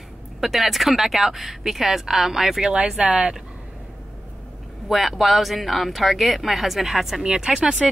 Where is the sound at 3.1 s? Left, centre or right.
Right.